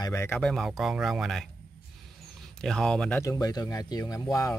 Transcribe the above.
Bè cá bảy màu con ra ngoài này. Thì hồ mình đã chuẩn bị từ ngày chiều ngày hôm qua rồi.